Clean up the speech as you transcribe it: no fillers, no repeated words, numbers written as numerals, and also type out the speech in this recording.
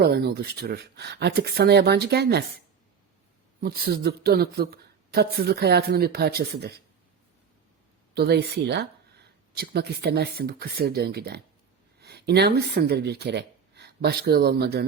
Alanı oluşturur. Artık sana yabancı gelmez. Mutsuzluk, donukluk, tatsızlık hayatının bir parçasıdır. Dolayısıyla çıkmak istemezsin bu kısır döngüden. İnanmışsındır bir kere başka yol olmadığına.